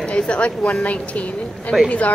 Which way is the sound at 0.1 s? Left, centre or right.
Left.